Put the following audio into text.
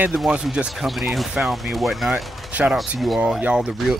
And the ones who just coming in, who found me and whatnot. Shout out to you all. Y'all the real